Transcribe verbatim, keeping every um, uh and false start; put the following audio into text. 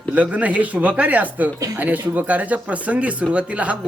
लग्न हे शुभकार्य असतं आणि या शुभकार्याच्या प्रसंगी सुरुवातीला हा.